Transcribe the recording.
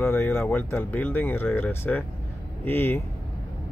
Le di la vuelta al building y regresé. Y